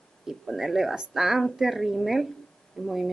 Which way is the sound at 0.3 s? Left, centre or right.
Centre.